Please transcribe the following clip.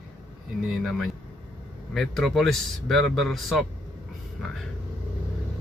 Ini namanya Metropolis Barber Shop. Nah.